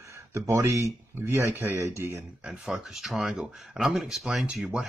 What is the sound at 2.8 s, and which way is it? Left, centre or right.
Speech, centre.